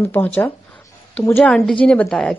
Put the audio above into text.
में पहुंचा तो मुझे आंटी जी ने बताया।